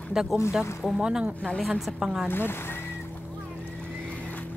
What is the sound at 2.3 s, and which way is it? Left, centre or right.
Speech, left.